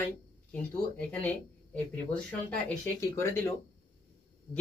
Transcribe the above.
কিন্তু এখানে এই প্রিপোজিশনটা এসে কি করে দিল?